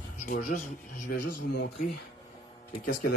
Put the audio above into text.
Je vais juste vous montrer qu'est-ce que